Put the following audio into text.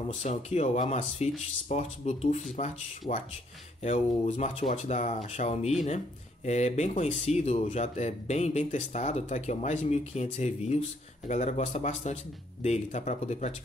Promoção aqui, ó, o Amazfit Sport Bluetooth Smartwatch. É o smartwatch da Xiaomi, né? É bem conhecido, já é bem testado, tá aqui, ó, mais de 1.500 reviews. A galera gosta bastante dele, tá? Para poder praticar.